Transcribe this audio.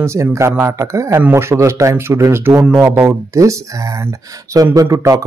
In Karnataka, and most of the time students don't know about this, and so I'm going to talk.